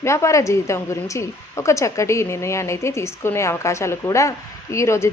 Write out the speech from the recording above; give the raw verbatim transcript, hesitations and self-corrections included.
వ్యాపార జీవితం గురించి ఒక చక్కటి నిర్ణయాన్ని అయితే తీసుకునే అవకాశాలు కూడా ఈరోజు.